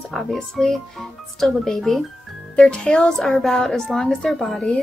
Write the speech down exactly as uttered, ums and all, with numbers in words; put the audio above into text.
Obviously, still a baby. Their tails are about as long as their bodies.